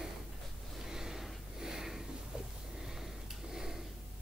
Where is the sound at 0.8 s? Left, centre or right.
Centre.